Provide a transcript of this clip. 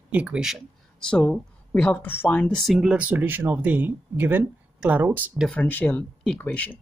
equation. So we have to find the singular solution of the given Clairaut's differential equation.